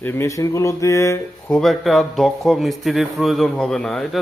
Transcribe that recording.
এই মেশিনগুলো দিয়ে খুব একটা দক্ষ মিস্ত্রির প্রয়োজন হবে না। এটা।